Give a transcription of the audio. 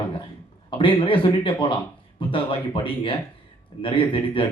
அப்படியே நிறைய சொல்லிட்டே போகலாம். புத்தகம் வாங்கி படிங்க, நிறைய தெரிஞ்ச.